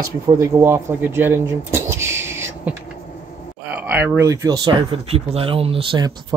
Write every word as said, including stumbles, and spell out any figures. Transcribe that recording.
Before they go off like a jet engine. Wow, I really feel sorry for the people that own this amplifier.